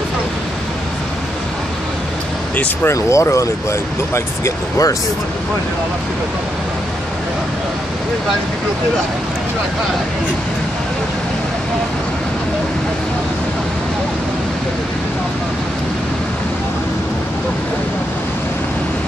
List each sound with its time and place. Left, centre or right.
2.5 s speech: left
2.9 s speech: left